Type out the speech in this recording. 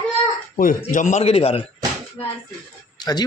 ઓય, જમવાનું કેટલી વાર? હજી.